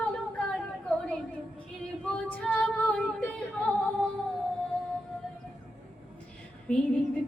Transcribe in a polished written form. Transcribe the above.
অলংকার করে দুঃখের বোঝা বইতে হয়। পীড়িত।